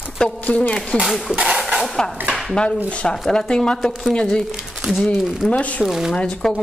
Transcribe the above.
toquinha aqui de... Opa, barulho chato. Ela tem uma toquinha de mushroom, né? De cogumelo.